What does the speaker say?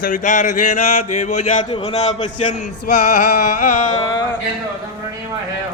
సవితారథేన దేవో జాతి భువనా పశ్యన్ స్వాహా.